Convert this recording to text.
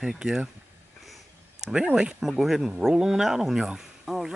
Heck yeah. But anyway, I'm gonna go ahead and roll on out on y'all. All right.